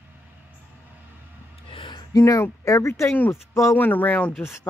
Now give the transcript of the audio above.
You know, everything was flowing around just